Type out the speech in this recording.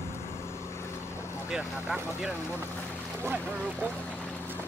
មកទៀតអាត្រាក់មកទៀតបងប្អូនអូនេះគោ។